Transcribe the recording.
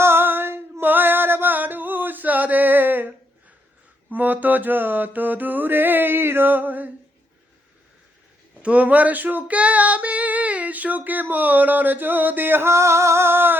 মায়ার মানুষ সাদের মতো যত দূরেই রয়, তোমার সুখে আমি সুখী মরণ যদি হয়।